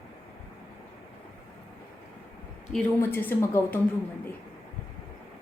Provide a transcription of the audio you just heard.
ఈ రూమ్ వచ్చేసి మా గౌతమ్ రూమ్ అండి.